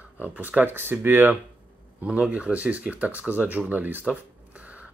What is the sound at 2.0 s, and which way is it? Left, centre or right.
Speech, right.